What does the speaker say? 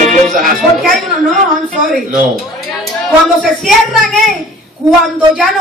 Porque hay uno, no, I'm sorry. No. Cuando se cierran es cuando ya no.